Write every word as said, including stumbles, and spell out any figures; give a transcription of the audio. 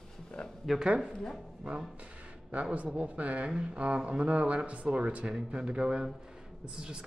You okay? Yep. Well, that was the whole thing. Um, I'm gonna line up this little retaining pin to go in. This is just